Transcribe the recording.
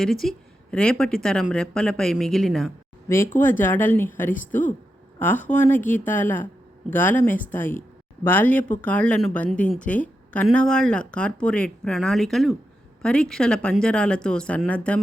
తెరిచి రేపటి తరం రెప్పలపై మిగిలిన వేకువ జాడల్ని హరిస్తూ ఆహ్వాన గీతాల గాలమేస్తాయి. బాల్యపు కాళ్లను బంధించే కన్నవాళ్ల కార్పొరేట్ ప్రణాళికలు పరీక్షల పంజరాలతో సన్నద్ధమై.